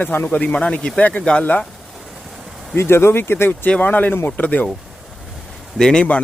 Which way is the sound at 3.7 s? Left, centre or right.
Left.